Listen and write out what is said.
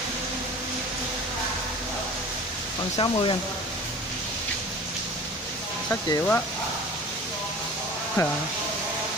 Khoảng 60 anh. 6 triệu á.